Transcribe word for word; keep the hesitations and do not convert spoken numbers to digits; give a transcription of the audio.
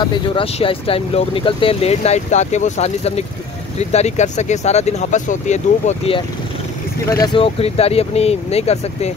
पे जो रश है इस टाइम, लोग निकलते हैं लेट नाइट ताकि वो आसानी से अपनी ख़रीदारी कर सके। सारा दिन हबस होती है, धूप होती है, इसकी वजह से वो ख़रीदारी अपनी नहीं कर सकते।